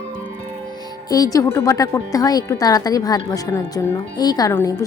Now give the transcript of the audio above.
এই যে হুটোপাটা করতে হয় একটু তাড়াতাড়ি ভাত বসানোর জন্য, এই কারণে।